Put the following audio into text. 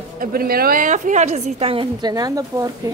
Primero vayan a fijarse si están entrenando porque...